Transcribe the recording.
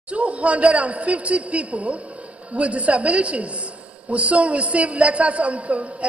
250 people with disabilities will soon receive letters of